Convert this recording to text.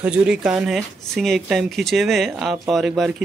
खजूरी कान है, सिंग एक टाइम खींचे हुए, आप और एक बार।